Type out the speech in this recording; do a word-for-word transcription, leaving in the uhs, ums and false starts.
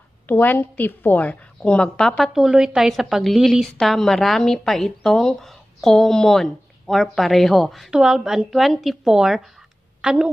twenty-four. Kung magpapatuloy tayo sa paglilista, marami pa itong common or pareho. twelve and twenty-four, ano